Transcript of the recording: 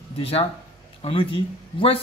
Déjà, on nous dit, voici.